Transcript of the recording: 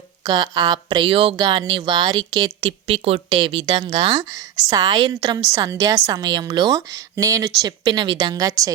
ఆ ప్రయోగాన్ని వారికే తిప్పికొట్టే విధంగా సాయంత్రం సంధ్యా సమయంలో నేను చెప్పిన విధంగా.